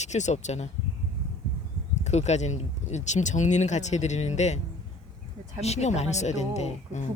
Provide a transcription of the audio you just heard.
시킬 수 없잖아. 그것까지는 짐 정리는 같이 해드리는데 신경 많이 써야 된대. 응.